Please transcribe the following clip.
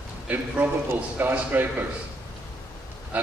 Improbable skyscrapers.